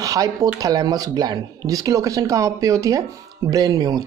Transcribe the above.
Hypothalamus gland, जिसकी location कहाँ पे होती है? ब्रेन में होती।